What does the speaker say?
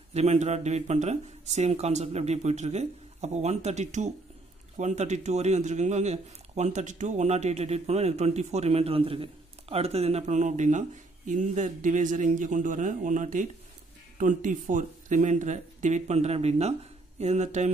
ரிமைண்டராக divide பண்ணுறேன். Same கான்செப்டில் அப்படியே போயிட்டுருக்கு. அப்போ 132 132 வரையும் வந்துருக்குங்களா? அங்கே 132 108 டிவைட் பண்ணால் எனக்கு 24 ரிமைண்டர் வந்திருக்கு. அடுத்தது என்ன பண்ணணும் அப்படின்னா இந்த டிவைசரை இங்கே கொண்டு வரேன். 108 24 ரிமைண்டரை டிவைட் பண்ணுறேன் அப்படின்னா எந்த டைம்?